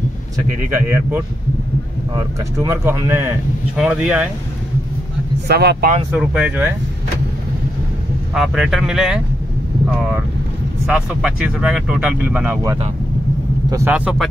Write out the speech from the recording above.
चकेरी का एयरपोर्ट, और कस्टमर को हमने छोड़ दिया है। 525 रुपये जो है ऑपरेटर मिले हैं और 725 रुपये का टोटल बिल बना हुआ था। तो 725।